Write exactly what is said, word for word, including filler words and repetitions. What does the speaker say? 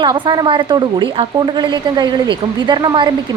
അവസാന വാരത്തോടുകൂടി അക്കൗണ്ടുകളിലേക്കും കൈകളിലേക്കും വിതരണം ആരംഭിക്കും.